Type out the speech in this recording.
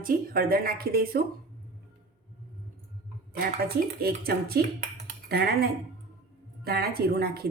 ચમચી હળદર નાખી દઈશું. ત્યાર પછી 1 ચમચી ધાણા જીરું નાખી.